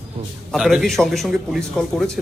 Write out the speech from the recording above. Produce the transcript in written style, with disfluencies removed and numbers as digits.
আপনারা কি সঙ্গে সঙ্গে পুলিশ কল করেছিলেন?